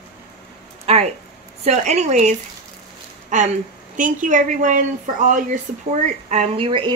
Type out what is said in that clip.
All right. So anyways, thank you everyone for all your support. We were